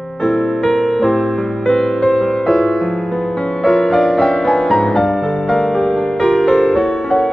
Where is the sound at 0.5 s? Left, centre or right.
Centre.